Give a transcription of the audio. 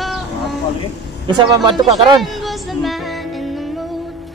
Kinsa man moadto ka karon? Was the man.